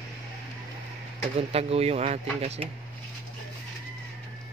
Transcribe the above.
Tagong-tago yung atin kasi.